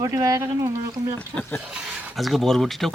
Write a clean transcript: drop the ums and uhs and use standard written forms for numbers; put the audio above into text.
বরবটি ভাজাটা কেন অন্যরকম লাগছে? আজকে বরবটিটাও।